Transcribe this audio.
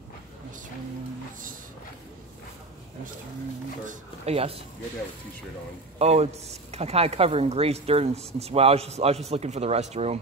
Restrooms. Restrooms. Sir. Oh, yes. You have to have a t-shirt on. Oh, it's kind of covered in grease, dirt, and well, I was just looking for the restroom.